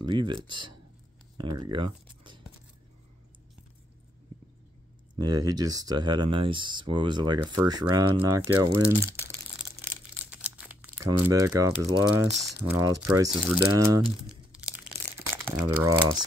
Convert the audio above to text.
Leavitt. There we go. Yeah, he just had a nice, what was it, like a first round knockout win. Coming back off his loss when all his prices were down. Now they're all